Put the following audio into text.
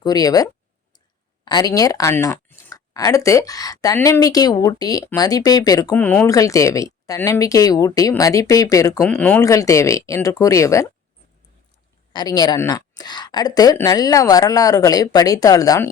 கூறியவர் அறிஞர் அண்ணா. அடுத்து தன்னம்பிக்கை ஊட்டி மதிப்பை பெருக்கும் நூல்கள் தேவை. தன்னம்பிக்கை ஊட்டி மதிப்பை பெருக்கும் நூல்கள் தேவை என்று கூறியவர் அறிஞர் அண்ணா. அடுத்து நல்ல வரலாறுகளை படித்தால்தான்